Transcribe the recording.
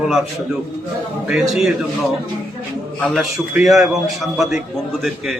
বলার সুযোগ পেয়েছি, এজন্য আল্লাহর শুকরিয়া এবং সাংবাদিক বন্ধুদেরকে।